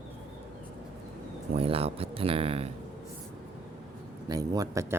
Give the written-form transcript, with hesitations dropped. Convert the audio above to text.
หวยลาวพัฒนา ในงวดประจำ